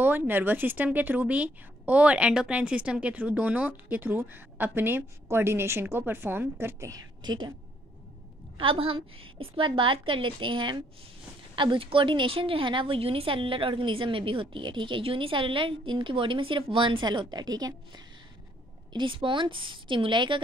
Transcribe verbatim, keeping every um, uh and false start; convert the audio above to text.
वो nervous system के through भी और एंडोक्राइन सिस्टम के थ्रू, दोनों के थ्रू अपने कोऑर्डिनेशन को परफॉर्म करते हैं, ठीक है। अब हम इसके बाद बात कर लेते हैं, अब कोऑर्डिनेशन जो है ना वो यूनिसेलुलर ऑर्गेनिज्म में भी होती है, ठीक है। यूनिसेलुलर जिनकी बॉडी में सिर्फ वन सेल होता है, ठीक है। रिस्पॉन्स स्टिमुलाई का।